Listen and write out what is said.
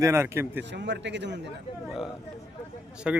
देणार किमतीत? 100% जमून देणार. सगळे.